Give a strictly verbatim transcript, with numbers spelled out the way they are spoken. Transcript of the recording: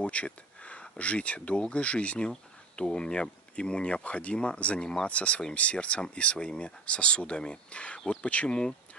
Хочет жить долгой жизнью, то он не, ему необходимо заниматься своим сердцем и своими сосудами. Вот почему.